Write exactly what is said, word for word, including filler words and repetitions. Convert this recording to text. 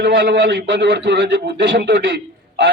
వాళ్ళు వాళ్ళు ఇబ్బంది పడుతున్నారని చెప్పి ఉద్దేశంతో.